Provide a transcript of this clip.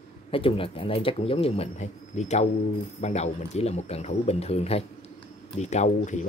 Nói chung là anh em chắc cũng giống như mình thôi, đi câu ban đầu mình chỉ là một cần thủ bình thường thôi, đi câu thì.